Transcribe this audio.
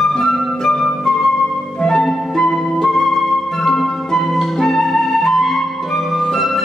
(no speech)